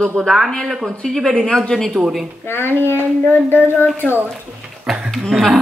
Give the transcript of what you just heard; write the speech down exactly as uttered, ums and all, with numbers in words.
Dopo Daniel, consigli per i neogenitori. Daniel, non lo so.